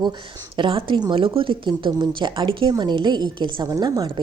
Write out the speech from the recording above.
ರಾತ್ರಿ ಮಲಗೋದಕ್ಕಿಂತ ಮುಂಚೆ ಅಡುಗೆ ಮನೆಯಲ್ಲೇ ಈ ಕೆಲಸವನ್ನು ಮಾಡಬೇಕು.